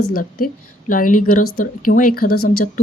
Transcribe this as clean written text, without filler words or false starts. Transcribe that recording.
लागते, लागली गरज तर, किंवा एखादा चमचा तूप.